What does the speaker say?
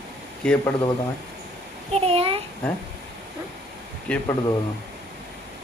के पढ़ दो बताएं? हैं? के पढ़ दो बताएं?